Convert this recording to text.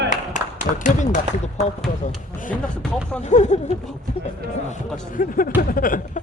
야, 케빈 낙스도 파워풀하다. 케빈 낙스 파워풀한 적 없어. 똑같이.